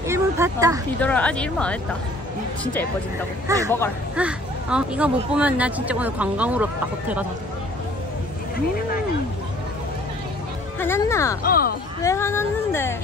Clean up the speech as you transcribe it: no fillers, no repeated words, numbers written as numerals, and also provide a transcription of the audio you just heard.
일몰 봤다. 뒤돌아 아직 일몰 안 했다. 진짜 예뻐진다고. 빨리 먹어라. 이거 못 보면 나 진짜 오늘 관광 울었다, 호텔 가서. 화났나? 어. 왜 화났는데?